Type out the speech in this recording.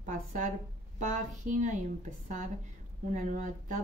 Pasar página y empezar una nueva etapa.